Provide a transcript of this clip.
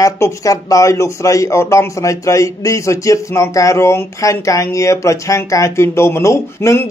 ទប់ស្កាត់ដោយលោកស្រីឧត្តមសេនីយ៍ត្រីឌីសុជាតិ ស្នងការរងផែនការងារប្រឆាំងការជួញដូរមនុស្ស និង